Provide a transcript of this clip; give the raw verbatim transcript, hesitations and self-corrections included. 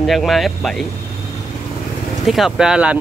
Yanmar ép bảy thích hợp ra làm.